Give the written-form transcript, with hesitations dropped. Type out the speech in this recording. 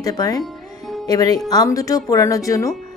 পারেন। এবারে আম দুটো পোড়ানোর জন্য।